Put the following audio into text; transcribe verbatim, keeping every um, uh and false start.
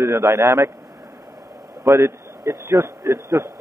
And dynamic, but it's, it's just, it's just.